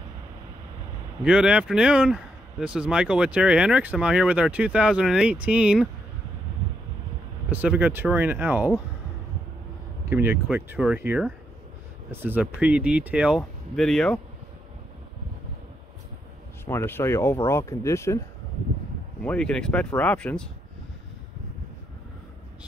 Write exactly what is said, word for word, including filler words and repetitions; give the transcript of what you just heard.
Good afternoon. This is Michael with Terry Hendricks. I'm out here with our two thousand eighteen Pacifica Touring L. Giving you a quick tour here. This is a pre-detail video. Just wanted to show you overall condition and what you can expect for options.